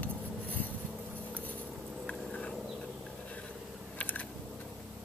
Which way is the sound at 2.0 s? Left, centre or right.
Centre.